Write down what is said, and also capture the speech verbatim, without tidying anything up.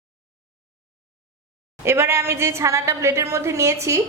এবারে আমি যে ছানাটা প্লেটের মধ্যে নিয়েছি।